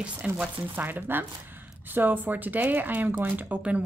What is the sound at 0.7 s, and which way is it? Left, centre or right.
A woman's voice, right.